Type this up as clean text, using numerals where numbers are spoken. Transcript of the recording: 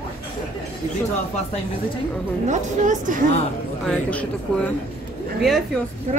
Is it our first time visiting? Not first. Ah, okay. А это что такое? We are first.